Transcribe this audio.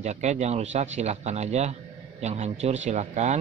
Jaket yang rusak silahkan aja, yang hancur silahkan.